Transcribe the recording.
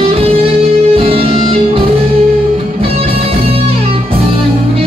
(no speech)